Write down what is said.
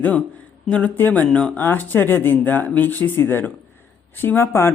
ನೃತ್ಯವನ್ನು ಆಶ್ಚರ್ಯದಿಂದ ವೀಕ್ಷಿಸಿದರು. ಶಿವ.